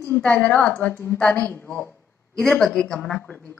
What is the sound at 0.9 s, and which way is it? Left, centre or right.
Speech, left.